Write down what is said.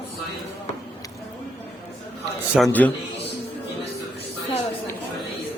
Sence?